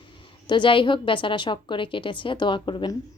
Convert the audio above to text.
তো যাই হোক, বেচারা শখ করে কেটেছে, দোয়া করবেন।